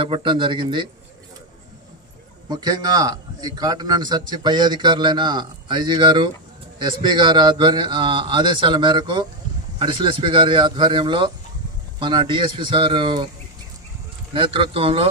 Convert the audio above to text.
చేపట్టడం జరిగింది. ముఖ్యంగా ఈ cordon and search pi అధికారులైన IG గారు, ఎస్పీ గారి ఆదేశాల మేరకు అడిషనల్ ఎస్పీ గారి ఆధ్వర్యంలో మన డిఎస్పీ సారు నేతృత్వంలో.